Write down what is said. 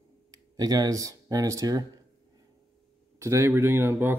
Hey guys, Ernest here. Today we're doing an unboxing.